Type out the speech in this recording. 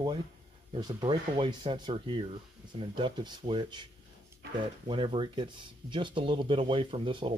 There's a breakaway sensor here. It's an inductive switch that whenever it gets just a little bit away from this little